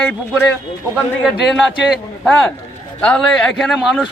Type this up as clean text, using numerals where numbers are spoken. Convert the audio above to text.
এই পুকুরে ওখান থেকে ড্রেন আছে, হ্যাঁ, তাহলে এখানে মানুষ।